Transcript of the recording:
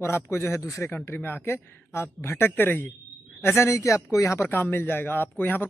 और आपको जो है दूसरे कंट्री में आके आप भटकते रहिए। ऐसा नहीं कि आपको यहाँ पर काम मिल जाएगा, आपको यहाँ पर।